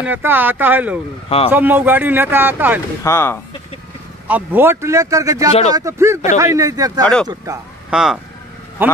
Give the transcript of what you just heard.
नेता आता है लोग, हाँ। सब मऊगाड़ी नेता आता है लोग। हाँ। अब वोट लेकर के जाता है तो फिर दिखाई नहीं देता है चुट्टा। हाँ।